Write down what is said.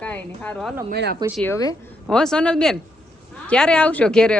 કાંઈ નહીં, સારું હાલો, મળ્યા પછી હવે. હો સોનલબેન, ક્યારે આવશો ઘેરે?